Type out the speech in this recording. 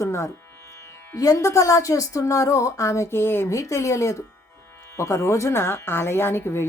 ఎందుకలా చేస్తున్నారో ఆమెకేమీ తెలియలేదు. ఒక రోజున ఆలయానికి వెళ్ళి.